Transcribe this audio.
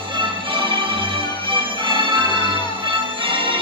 (no speech)